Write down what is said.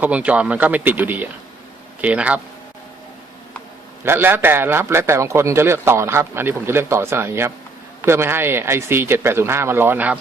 ครบวงจรมันก็ไม่ติดอยู่ดีอะโอเคนะครับ และแล้วแต่นะครับ แล้วแต่บางคนจะเลือกต่อนะครับ อันนี้ผมจะเลือกต่อลักษณะนี้ครับ เพื่อไม่ให้ IC 7805 มันร้อนนะครับ